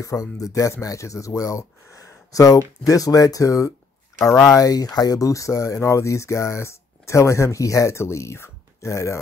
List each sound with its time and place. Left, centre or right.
0.0 s speech: left